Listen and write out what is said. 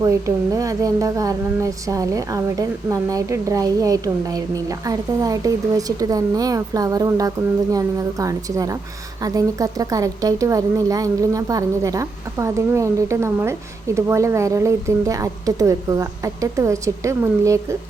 പോയിട്ടുണ്ട്. അതെന്താ കാരണം എന്ന് വെച്ചാൽ അവിടെ നന്നായിട്ട് ഡ്രൈ ആയിട്ടുണ്ടായിരുന്നില്ല. അടുത്തതായിട്ട് ഇത് വെച്ചിട്ട് തന്നെ ഫ്ലവർ ഉണ്ടാക്കുന്നത് ഞാൻ നിങ്ങൾക്ക് കാണിച്ചു തരാം. അതെനിക്കത്ര കറക്റ്റായിട്ട് വരുന്നില്ല, എങ്കിലും ഞാൻ പറഞ്ഞു തരാം. അപ്പോൾ അതിന് വേണ്ടിയിട്ട് നമ്മൾ ഇതുപോലെ വിരൽ ഇതിന്റെ അറ്റത്ത് വെക്കുക. അറ്റത്ത് വെച്ചിട്ട് മുന്നിലേക്ക്.